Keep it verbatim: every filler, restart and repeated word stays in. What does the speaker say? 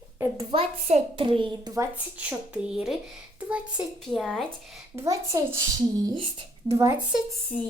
двадцять три, двадцять чотири, двадцять п'ять, двадцять шість, двадцять сім.